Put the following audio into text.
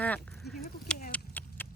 ก อีพิมให้กูเก็บ